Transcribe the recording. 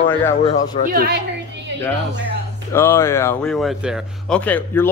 My God, Warehouse Records. I heard you know Warehouse. Oh yeah, we went there. Okay, your